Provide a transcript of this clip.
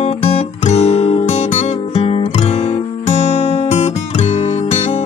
(no speech)